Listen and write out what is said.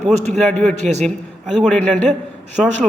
Post graduate చేసి, అది కూడా ఏంటంటే సోషల్.